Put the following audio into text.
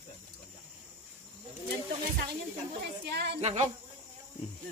Jantungnya sa akin yan, tumbuhes yan. Nah, long.